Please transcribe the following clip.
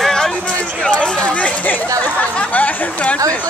I didn't know you were gonna open it. That was funny. I said.